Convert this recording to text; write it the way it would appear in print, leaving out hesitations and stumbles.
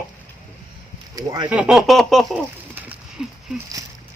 โอ้ไอ้